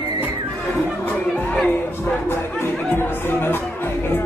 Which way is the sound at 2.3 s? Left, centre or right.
Left.